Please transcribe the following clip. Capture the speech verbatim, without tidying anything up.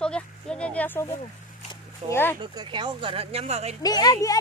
Số kia, kia kia kia, số kia. Số được cái khéo cẩn thận nhắm vào cái đĩa đĩa.